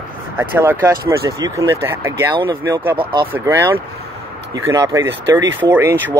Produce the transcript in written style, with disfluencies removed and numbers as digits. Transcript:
I tell our customers, if you can lift a gallon of milk up off the ground, you can operate this 34-inch